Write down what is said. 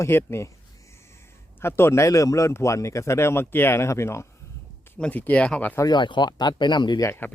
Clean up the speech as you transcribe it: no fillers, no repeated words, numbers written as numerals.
เฮ็ดนี่ ถ้าต้นไหนเริ่มผวนนี่ก็แสดงว่าแก่นะครับพี่น้อง มันสิแก่เขาก็ทยอยเคาะตัดไปน้ำเรื่อยๆครับ